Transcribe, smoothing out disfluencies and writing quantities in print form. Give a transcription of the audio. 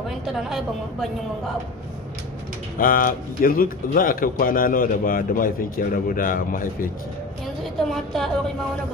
Ba in tana ai ban yin wanga abu. A yanzu za a kai kwana nawa da ba da mahaifinki ya rabu da mahaifiyarki? Yanzu ita ma ta aure ma wani.